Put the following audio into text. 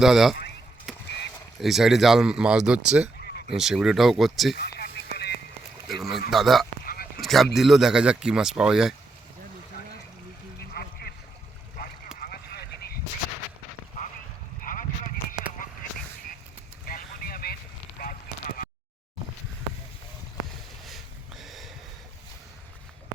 দাদা এই সাইডে জাল মাছ ধরছে, সে ভিডিওটাও করছি। দেখুন ওই দাদা ক্যাপ দিল, দেখা যাক কি মাছ পাওয়া যায়।